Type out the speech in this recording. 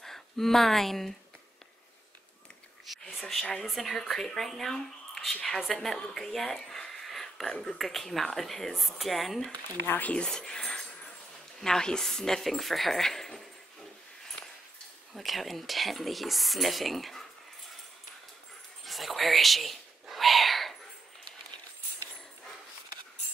Mine. Okay, so Shy is in her crate right now. She hasn't met Luca yet, but Luca came out of his den and now he's sniffing for her. Look how intently he's sniffing. He's like, where is she? Where?